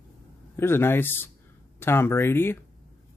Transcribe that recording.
There's a nice Tom Brady.